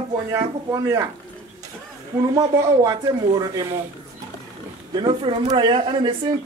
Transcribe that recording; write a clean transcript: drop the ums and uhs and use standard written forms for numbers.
Onyankopɔn a hunu mmɔbɔ wɔ atemmuo no mu. Gye no firi no mmerɛyɛ ne ne.